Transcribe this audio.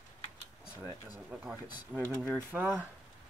So that doesn't look like it's moving very far.